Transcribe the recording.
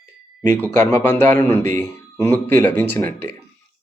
మీకు కర్మబంధాల నుండి విముక్తి లభించినట్టే.